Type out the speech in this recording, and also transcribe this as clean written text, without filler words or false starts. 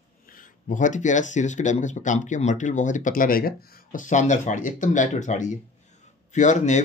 बहुत ही प्यारा सीरियस के डायमंड पर काम किया, मटेरियल बहुत ही पतला रहेगा और शानदार साड़ी, एकदम लाइट वेट साड़ी है, प्योर।